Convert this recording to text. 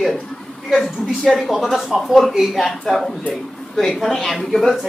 ঠিক আছে, জুডিশিয়ারি কতটা সফল এই অ্যাক্টটা অনুযায়ী। তো এখানে অ্যামিকেবল।